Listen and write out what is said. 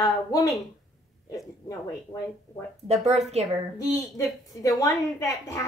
Woman. No, wait, what? The birth giver. The one that